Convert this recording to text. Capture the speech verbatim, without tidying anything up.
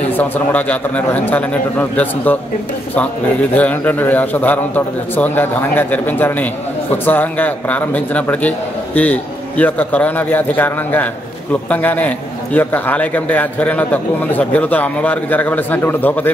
ఈ సంవత్సరం కూడా జాతర నిర్వహించాలనేటటువంటి ఉద్దేశంతో వివిధమైనటువంటి వేషధారణలతో ఉత్సవంగా ఘనంగా జరిపించాలని ఉత్సాహంగా ప్రారంభించినప్పటికీ ఈ ఈ యొక్క కరోనా వ్యాధి కారణంగా క్లుప్తంగానే ఈ యొక్క ఆలయ కమిటీ ఆధ్వర్యంలో తక్కువ మంది సభ్యులతో అమ్మవారికి జరగవలసినటువంటి ధూపదీప.